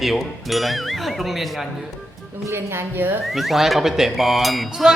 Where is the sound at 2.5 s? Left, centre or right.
Right.